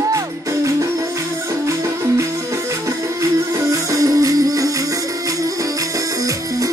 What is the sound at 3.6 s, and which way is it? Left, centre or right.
Music, right.